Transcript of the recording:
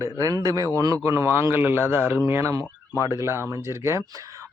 ரெண்டுமே ஒன்றுக்கு ஒன்று வாங்கல் இல்லாத அருமையான மாடுகளாக அமைஞ்சிருக்கு.